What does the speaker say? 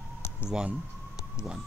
1 1.